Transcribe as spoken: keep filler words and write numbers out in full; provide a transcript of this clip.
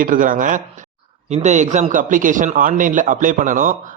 இருக்கிறாங்க. இந்த எக்ஸாமுக்கு அப்ளிகேஷன் ஆன்லைனில் அப்ளை பண்ணணும்.